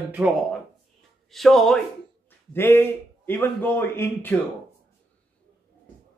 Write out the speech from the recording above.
Control. So they even go into